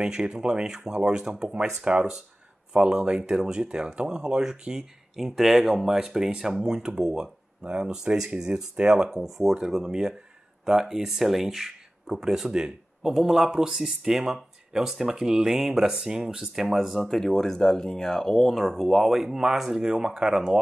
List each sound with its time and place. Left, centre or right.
0.0 s speech: centre
17.2 s speech: centre